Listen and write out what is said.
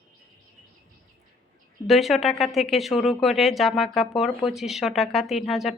200 টাকা থেকে শুরু করে জামা কাপড় 2500 টাকা, 3000।